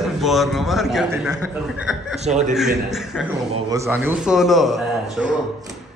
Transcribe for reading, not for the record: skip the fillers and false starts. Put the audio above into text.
Barname her girtîne. Şahadê bêne. Baba zanî û sala. He, çawa?